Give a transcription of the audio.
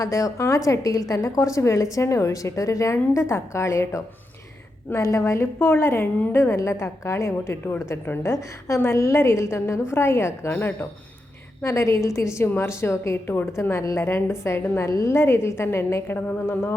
അത് ആ ചട്ടിയിൽ തന്നെ കുറച്ച് വെളിച്ചെണ്ണ ഒഴിച്ചിട്ട് ഒരു 2 തക്കാളി കേട്ടോ, നല്ല വലിപ്പമുള്ള 2 നല്ല തക്കാളി അങ്ങോട്ട് ഇട്ട് കൊടുത്തിട്ടുണ്ട്. അത് നല്ല രീതിയിൽ തന്നെ ഒന്ന് ഫ്രൈ ആക്കുകയാണ് കേട്ടോ. നല്ല രീതിയിൽ തിരിച്ചും മറിച്ചും ഒക്കെ ഇട്ട് കൊടുത്ത് നല്ല രണ്ട് സൈഡും നല്ല രീതിയിൽ തന്നെ എണ്ണയിൽ കിടന്ന്.